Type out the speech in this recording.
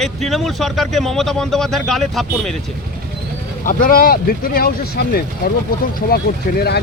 এই তৃণমূল সরকারকে মমতা বন্দ্যোপাধ্যায়ের গালে থাপ্পড় মেরেছে। আপনারা ভিক্টোরিয়া হাউসের সামনে সর্বপ্রথম সভা করছেন, এর আগে।